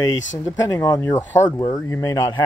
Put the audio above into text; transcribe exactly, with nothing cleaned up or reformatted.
Base, and depending on your hardware, you may not have.